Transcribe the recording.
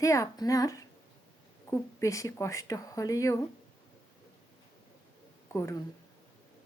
আপনার খুব বেশি কষ্ট হলেও করুন।